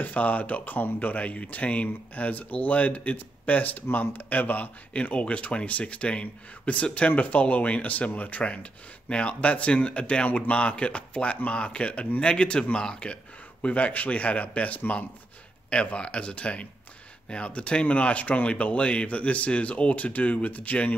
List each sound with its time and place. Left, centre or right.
0.0 s speech: left
4.9 s speech: left
15.7 s speech: left